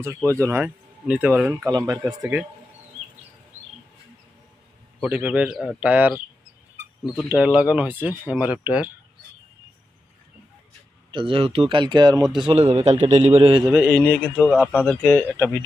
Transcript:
প্রয়োজন হয় নিতে পারবেন কালাম ভাইয়ের কাছ থেকে। 45-এর টায়ার, নতুন টায়ার লাগানো হয়েছে, এমআরএফ টায়ার। এটা যেহেতু কালকে আর মধ্যে চলে যাবে, কালকে ডেলিভারি হয়ে যাবে, এই নিয়ে কিন্তু আপনাদেরকে একটা ভিডিও।